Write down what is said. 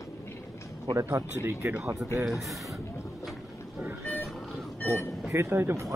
これタッチでいけるはずです。お、携帯でも。